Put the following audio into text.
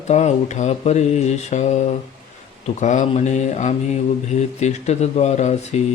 आता उठा परेशा. तुका म्हणे आम्ही उभे तिष्ठत द्वारासी.